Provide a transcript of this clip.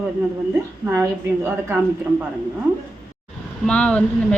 அது வந்து நான் எப்படி அதை காமிக்கிறேன் பாருங்கள். மாவு வந்து இந்த.